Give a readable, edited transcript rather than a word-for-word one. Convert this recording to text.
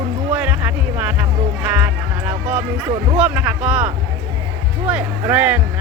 คุณด้วยนะคะที่มาทำโรงทานนะคะ เราก็มีส่วนร่วมนะคะก็ ช่วยแรง